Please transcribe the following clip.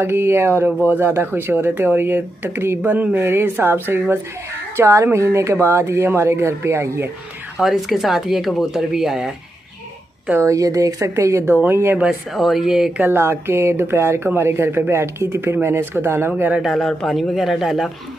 गई है और बहुत ज़्यादा खुश हो रहे थे। और ये तकरीबन मेरे हिसाब से भी बस 4 महीने के बाद ये हमारे घर पे आई है और इसके साथ ये कबूतर भी आया है। तो ये देख सकते हैं ये दो ही हैं बस। और ये कल आके दोपहर को हमारे घर पे बैठ गई थी, फिर मैंने इसको दाना वगैरह डाला और पानी वगैरह डाला।